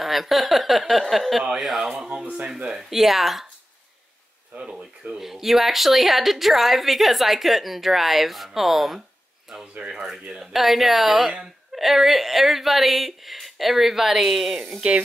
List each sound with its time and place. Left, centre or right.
0.0 s a woman's voice: centre
2.2 s speech: right
2.8 s a woman's voice: centre
5.0 s a woman's voice: centre
9.5 s a woman's voice: centre